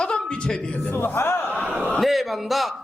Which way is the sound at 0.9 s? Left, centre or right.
Left.